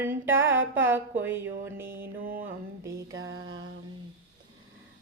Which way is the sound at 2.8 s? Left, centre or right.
Centre.